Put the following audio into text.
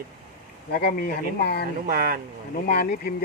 แล้วก็มีหนุมาน หนุมาน หนุมานนี่พิมพ์